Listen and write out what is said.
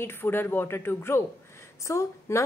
Food or water to grow. So none.